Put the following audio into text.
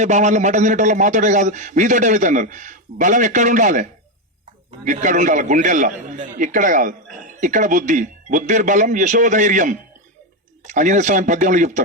బామర్లు mutton తినేటోళ్ళు మాతోటే కాదు మీతోటే అవుతున్నారు. బలం ఎక్కడ ఉండాలి? ఇక్కడ ఉండాలి, గుండెల్లో. ఇక్కడ కాదు, ఇక్కడ బుద్ధి. బుద్ధిర్బలం యశోధైర్యం ఆంజనేయ స్వామి పద్యంలో చెప్తారు.